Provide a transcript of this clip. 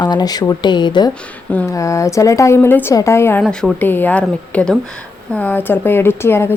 അങ്ങനെ ഷൂട്ട് ചെയ്ത് ചില ടൈമിൽ ചേട്ടായിയാണ് ഷൂട്ട് ചെയ്യാറ് മിക്കതും. ചിലപ്പോൾ എഡിറ്റ് ചെയ്യാനൊക്കെ.